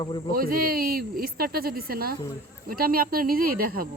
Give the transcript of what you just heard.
ওই যে এই স্কার্টটা যে দিছে না, ওইটা আমি আপনার নিজেই দেখাবো।